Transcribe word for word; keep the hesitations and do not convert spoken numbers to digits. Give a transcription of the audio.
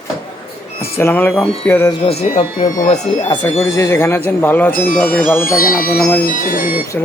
আসসালামু আলাইকুম প্রিয় দেশবাসী ও প্রিয় প্রবাসী, আশা করি যে যেখানে আছেন ভালো আছেন, দয়া করে ভালো থাকেন। আপনার আমাদের ব্যবসা।